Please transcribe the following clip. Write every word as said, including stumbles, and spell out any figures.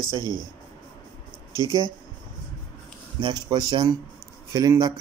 सही है। ठीक है, next question, fill in the।